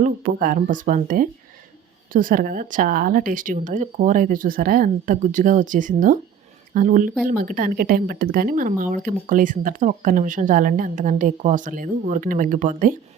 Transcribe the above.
ఉప్పు, కారం, పసుపు అంతే. చూసారు కదా, చాలా టేస్టీగా ఉంటుంది కూర అయితే. చూసారా ఎంత గుజ్జుగా వచ్చేసిందో. అసలు ఉల్లిపాయలు మగ్గటానికి టైం పట్టింది, కానీ మనం మామిడికాయ ముక్కలు వేసిన తర్వాత ఒక్క నిమిషం చాలండి, అంతకంటే ఎక్కువ అవసరం లేదు, ఊరికనే మగ్గిపోద్ది.